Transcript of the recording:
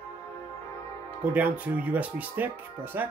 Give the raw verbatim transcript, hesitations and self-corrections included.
Go down to U S B stick, press X.